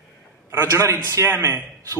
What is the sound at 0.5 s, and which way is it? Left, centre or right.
A man's voice, right.